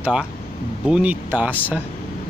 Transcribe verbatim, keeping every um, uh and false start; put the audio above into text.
Tá bonitaça.